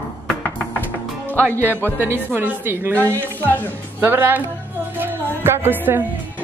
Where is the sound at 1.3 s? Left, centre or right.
Left.